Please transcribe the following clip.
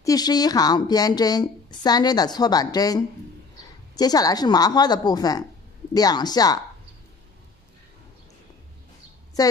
第11行编针，3针的搓板针。接下来是麻花的部分，2下，在。